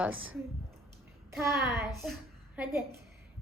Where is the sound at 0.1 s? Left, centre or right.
Right.